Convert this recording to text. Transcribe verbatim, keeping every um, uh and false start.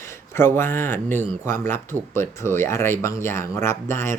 เพราะว่า หนึ่ง ความลับถูกเปิดเผยอะไรบางอย่างรับได้